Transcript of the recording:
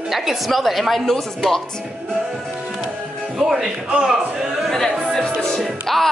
I can smell that and my nose is blocked. Lordy, oh. And that sips the shit.